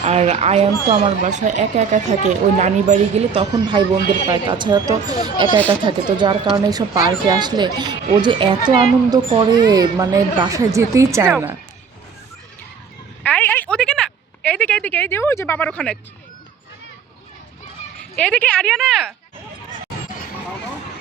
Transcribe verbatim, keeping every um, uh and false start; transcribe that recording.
আর আয়ান তো আমার বাসায় একা একা থাকে, ওই নানি বাড়ি গেলে তখন ভাই বোনদের পায়, তাছাড়া তো একা একা থাকে। তো যার কারণে এইসব পার্কে আসলে ও যে এত আনন্দ করে, মানে বাসায় যেতেই চায় না। এই এই ওদিকে না, এইদিকে এইদিকে, এই যে ওই যে বাবার ওখানে, এদিকে আরিয়ানা।